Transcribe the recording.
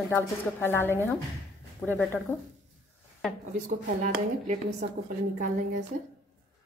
डाल के इसको फैला लेंगे हम पूरे बैटर को। अब इसको फैला देंगे प्लेट में, सबको पहले निकाल लेंगे ऐसे।